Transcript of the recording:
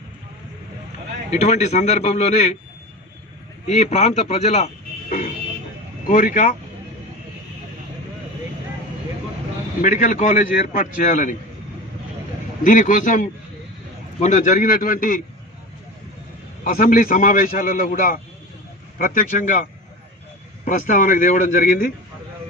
ఇటువంటి సందర్భంలోనే ఈ ప్రాంత ప్రజల కోరిక మెడికల్ కాలేజ్ ఏర్పాటు చేయాలని, దీనికోసం మొన్న జరిగినటువంటి అసెంబ్లీ సమావేశాలలో కూడా ప్రత్యక్షంగా ప్రస్తావనకు తేవడం జరిగింది.